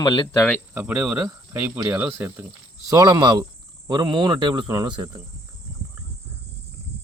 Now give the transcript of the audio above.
மல்லி தழை அப்படியே ஒரு கைப்பிடி அளவு சேர்த்துங்க. சோள மாவு ஒரு 3 டேபிள் ஸ்பூன் அளவு சேர்த்துங்க.